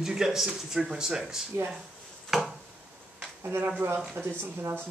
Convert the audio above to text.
Did you get 63.6? Yeah. And then I did something else.